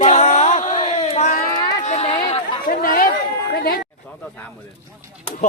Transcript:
ปาดเป็นไหนเป็นไหนเป็นไหน 2-3หมดเลย